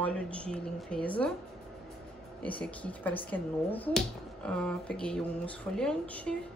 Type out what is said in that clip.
Óleo de limpeza. Esse aqui que parece que é novo. Peguei um esfoliante.